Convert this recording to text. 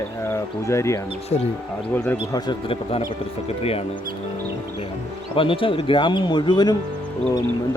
പൂജാരിയാണ്. ശരി. അതുപോലെ തന്നെ ഗുഹാക്ഷേത്രത്തിലെ പ്രധാനപ്പെട്ട ഒരു സെക്രട്ടറിയാണ് അദ്ദേഹം. അപ്പോൾ എന്ന് വെച്ചാൽ ഒരു ഗ്രാമം മുഴുവനും എന്താ